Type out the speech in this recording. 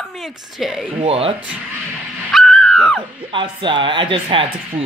Mixtape. What? I'm sorry, I just had to fool.